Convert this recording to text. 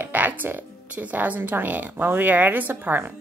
Back to 2028. Well, we are at his apartment.